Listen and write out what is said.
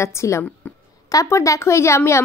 যাচ্ছিলাম। তারপর দেখো এই যে আমি।